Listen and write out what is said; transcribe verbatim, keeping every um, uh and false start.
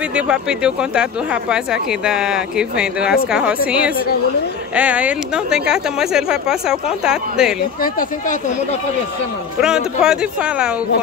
Pediu para pedir o contato do rapaz aqui da, que vende as carrocinhas. É, aí ele não tem cartão, mas ele vai passar o contato dele. Porque a gente tá sem cartão, não dá pra ver essa semana. Pronto, pode falar o